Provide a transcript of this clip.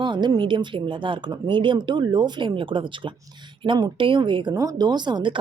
வந்து மீடியம் ஃப்ளேமில் தான் இருக்கணும். Medium to low ஃப்ளேமில் கூட வச்சுக்கலாம். ஏன்னா முட்டையும் வேகணும், தோசை வந்து.